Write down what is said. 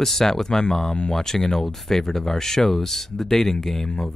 Was sat with my mom watching an old favorite of our shows, The Dating Game, over